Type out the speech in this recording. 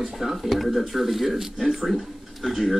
Coffee. I heard that's really good and free. Did you hear?